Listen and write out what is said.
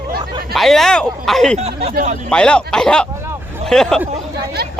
ไปแล้วไป ไปแล้วไปแล้วไปแล้ว